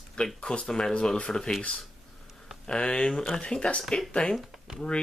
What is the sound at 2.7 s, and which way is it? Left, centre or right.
Speech, left.